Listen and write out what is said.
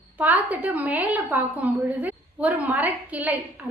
பார்த்துட்டு மேலே பார்க்கும் பொழுது ஒரு மரக்கிளை.